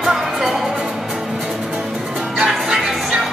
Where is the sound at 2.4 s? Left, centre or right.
Centre.